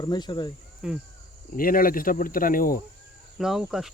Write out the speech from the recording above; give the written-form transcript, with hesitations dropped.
ಪರಮೇಶ್ವರ. ಏನು ಹೇಳಕ್ಕೆ ಇಷ್ಟಪಡ್ತೀರಾ ನೀವು? ನಾವು ಕಷ್ಟ.